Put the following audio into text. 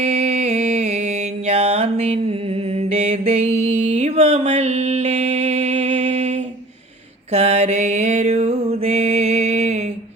ഞാൻ നിന്റെ ദൈവമല്ലേ, കരയരുതേ.